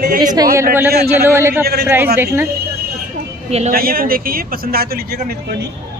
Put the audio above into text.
इसका येलो वाले का प्राइस देखना। येलो वाले का देखिए, पसंद आए तो लीजिएगा, नहीं तो कोई नहीं।